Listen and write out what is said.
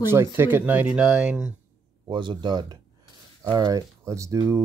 Looks like ticket 99 was a dud. All right, let's do